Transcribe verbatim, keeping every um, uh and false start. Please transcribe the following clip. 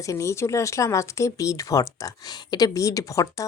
নিয়ে চলে আসলাম আজকে বিট ভর্তা। এটা বিট ভর্তা।